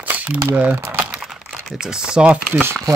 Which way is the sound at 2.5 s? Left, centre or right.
Right.